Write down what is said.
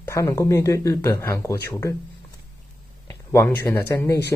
他能够面对日本、韩国球队，完全的在内线。